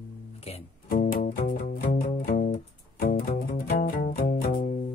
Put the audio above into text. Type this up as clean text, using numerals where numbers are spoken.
Again.